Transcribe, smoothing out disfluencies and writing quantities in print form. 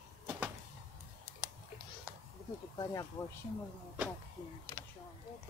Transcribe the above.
Вот эту корягу вообще можно вот так кинуть.